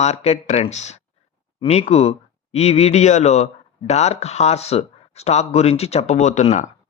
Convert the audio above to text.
Market trends. మీకు ఈ వీడియోలో dark horse stock గురించి చెప్పబోతున్నా.